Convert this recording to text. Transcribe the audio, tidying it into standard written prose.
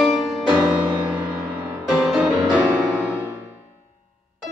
(no speech)